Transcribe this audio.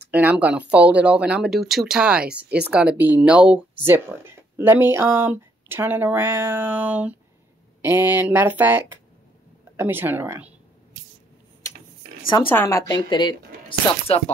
And I'm going to fold it over and I'm going to do two ties. It's going to be no zipper. Let me turn it around. And matter of fact, let me turn it around. Sometimes I think that it sucks up.